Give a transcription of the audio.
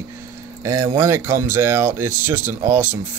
And when it comes out, it's just an awesome